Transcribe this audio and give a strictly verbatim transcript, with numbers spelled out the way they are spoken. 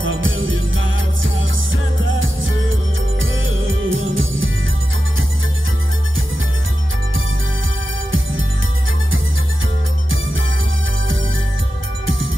A million mouths have said that too.